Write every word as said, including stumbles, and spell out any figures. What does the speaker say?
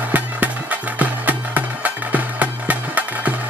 (no speech)